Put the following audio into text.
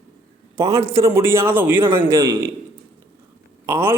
பார்த்திட முடியாத உயிரினங்கள்.